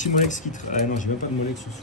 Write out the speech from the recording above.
Petit Molex qui. Ah non, j'ai même pas de Molex.